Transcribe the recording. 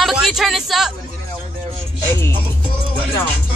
Mama, can you turn this up? Hey. No.